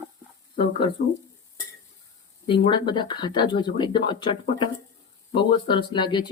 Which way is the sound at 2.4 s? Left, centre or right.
Centre.